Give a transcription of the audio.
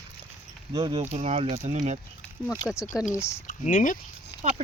देव देव करून आवली आता निम्यात. मकाचं कणीस. निमित.